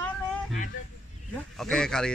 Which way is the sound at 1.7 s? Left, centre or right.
Centre.